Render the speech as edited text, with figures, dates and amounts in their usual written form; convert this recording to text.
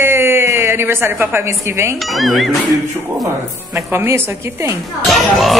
Aniversário do papai mês que vem? Eu prefiro de chocolate. Mas come isso aqui tem.